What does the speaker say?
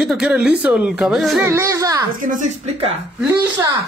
Quiere liso el cabello. Sí, lisa. Es que no se explica. Lisa.